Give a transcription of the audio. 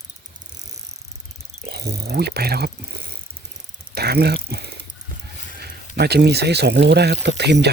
โอ้ยไปแล้วครับ ตามแล้วครับ น่าจะมีไซส์2 โลได้ครับทับทิมใหญ่